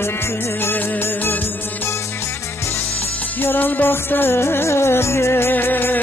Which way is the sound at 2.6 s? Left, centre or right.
Left.